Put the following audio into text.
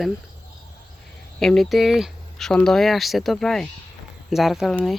এমনিতে সন্ধ্যা হয়ে আসছে তো প্রায়, যার কারণে।